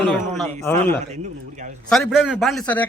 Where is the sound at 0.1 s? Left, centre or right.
Centre.